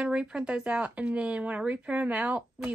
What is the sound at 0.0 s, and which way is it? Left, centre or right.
A woman's voice, centre.